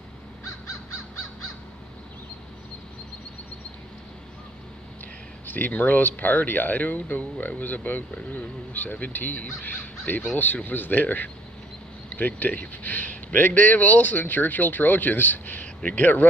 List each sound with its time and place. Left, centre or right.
5.5 s a man's voice: left